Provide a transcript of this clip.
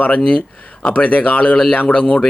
പറഞ്ഞ് അപ്പോഴത്തേക്ക് ആളുകളെല്ലാം കൂടെ അങ്ങോട്ട്.